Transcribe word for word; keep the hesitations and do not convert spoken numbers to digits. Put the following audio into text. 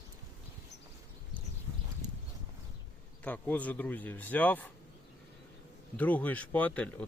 Так, отже, друзі, взяв другий шпатель.